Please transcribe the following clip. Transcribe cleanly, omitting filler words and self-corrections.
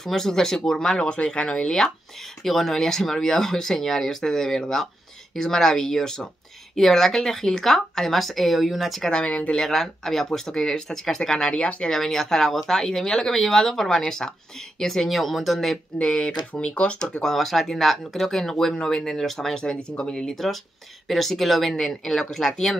Perfumes Dulces y Gourmand, luego se lo dije a Noelia. Digo, Noelia, se me ha olvidado enseñar este, de verdad. Es maravilloso. Y de verdad que el de Gilka, además hoy una chica también en Telegram había puesto que esta chica es de Canarias y había venido a Zaragoza y dice, mira lo que me he llevado por Vanessa. Y enseñó un montón de perfumicos, porque cuando vas a la tienda, creo que en web no venden los tamaños de 25 mililitros, pero sí que lo venden en lo que es la tienda.